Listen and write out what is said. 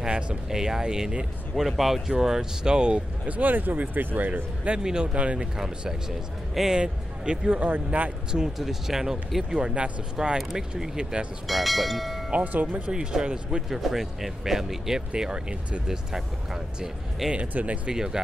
Has some AI in it. What about your stove as well as your refrigerator? Let me know down in the comment sections. And if you are not tuned to this channel, if you are not subscribed, make sure you hit that subscribe button. Also, make sure you share this with your friends and family if they are into this type of content. And until the next video, guys.